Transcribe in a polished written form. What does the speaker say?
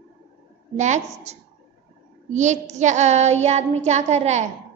Next, ये आदमी क्या कर रहा है?